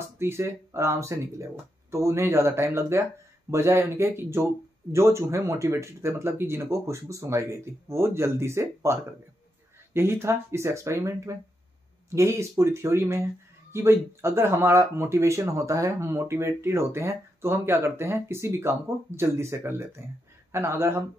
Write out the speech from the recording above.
मस्ती से आराम से निकले वो, तो उन्हें ज़्यादा टाइम लग गया, बजाय उनके कि जो चूहे मोटिवेटेड थे, मतलब कि जिनको खुशबू सुंघाई गई थी, वो जल्दी से पार कर गए। यही था इस एक्सपेरिमेंट में, यही इस पूरी थ्योरी में है कि भाई अगर हमारा मोटिवेशन होता है, हम मोटिवेटेड होते हैं, तो हम क्या करते हैं, किसी भी काम को जल्दी से कर लेते हैं, है ना। अगर हम